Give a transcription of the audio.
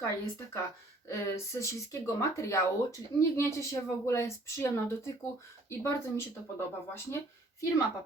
Jest taka ze śliskiego materiału, czyli nie gniecie się w ogóle, jest przyjemna w dotyku i bardzo mi się to podoba właśnie. Firma.